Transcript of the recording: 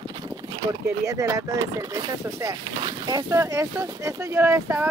Porquerías de lata de cervezas, o sea, esto yo lo estaba